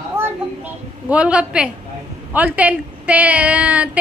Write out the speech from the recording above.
गोलगप्पे। और तेल।